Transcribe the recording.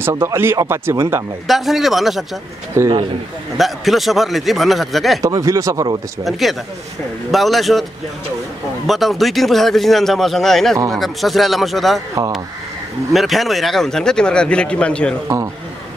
शब्द अलि अपाच्य भयो नि त हामीलाई। दार्शनिकले भन्न सक्छ, ए फिलोसोफरले चाहिँ भन्न सक्छ क्या। तपाईँ फिलोसोफर हो त्यसो भए? अनि के त बाउलाई सोध, बताउँ, 2-3 पुस्ताको चिनान छ मसँग होइन, तिमीहरूका ससुरालामा सोध, मेरो फ्यान भइरहेका हुन्छन् क्या तिमीहरूका रिलेटिभ मान्छेहरू।